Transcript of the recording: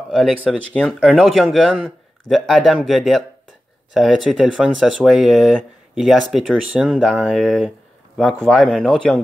Alex Ovechkin. Un autre Young Gun de Adam Gaudette. Ça aurait-tu été le fun que ça soit Elias Pettersson dans Vancouver, mais un autre Young.